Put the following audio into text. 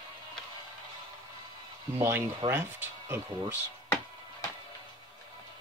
Minecraft, of course.